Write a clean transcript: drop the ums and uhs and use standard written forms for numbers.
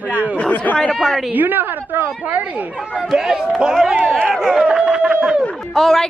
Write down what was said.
That was quite a party. You know how to throw a party. Best party ever! All right,